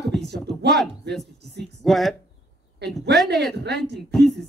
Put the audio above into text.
Maccabees chapter 1, verse 56. Go ahead. And when they had rent in pieces